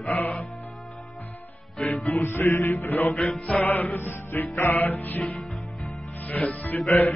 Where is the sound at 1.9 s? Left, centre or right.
Left.